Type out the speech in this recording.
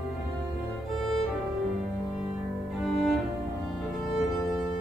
(no speech)